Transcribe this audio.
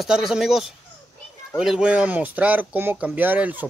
Buenas tardes, amigos. Hoy les voy a mostrar cómo cambiar el